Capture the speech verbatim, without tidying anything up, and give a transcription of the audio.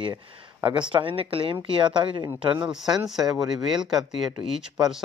है। अगस्टाइन ने क्लेम किया था कि जो इंटरनल सेंस है, वो रिवील करती है to each person.